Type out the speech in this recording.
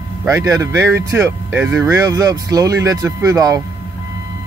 Right there at the very tip, as it revs up, slowly let your foot off.